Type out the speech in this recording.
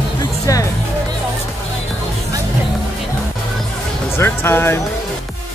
Big Sam. Dessert time.